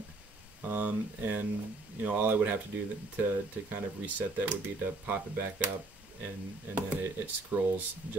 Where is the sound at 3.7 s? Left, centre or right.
Right.